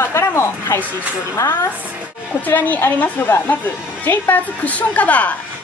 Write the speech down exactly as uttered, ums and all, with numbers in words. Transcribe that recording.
からも配信しております。こちらにありますのが、まずジェイパーズクッションカバー。